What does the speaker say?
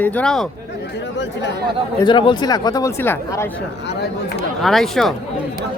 এই জোড়াও, এই জোড়া বলছিলা, কত বলছিলা? 250।